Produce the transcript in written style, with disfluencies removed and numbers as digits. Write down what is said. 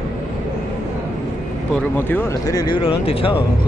Por motivo de la Feria del Libro lo han techado.